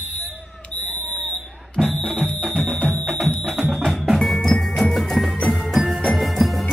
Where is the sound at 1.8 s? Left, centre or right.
Centre.